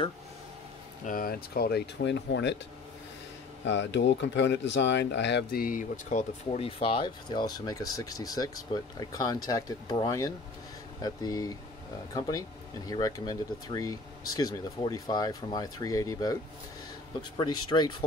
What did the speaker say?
It's called a Twin Hornet. Dual component design. I have the what's called the 45. They also make a 66, but I contacted Brian at the company, and he recommended the 45 for my 380 boat. Looks pretty straightforward.